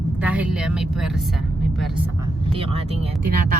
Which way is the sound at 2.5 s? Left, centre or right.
Centre.